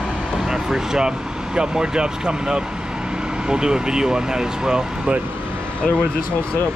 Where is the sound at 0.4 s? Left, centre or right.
Centre.